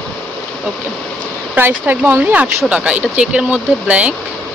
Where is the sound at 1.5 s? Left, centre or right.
Right.